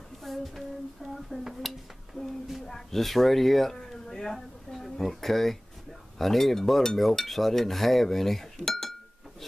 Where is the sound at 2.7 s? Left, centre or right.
Centre.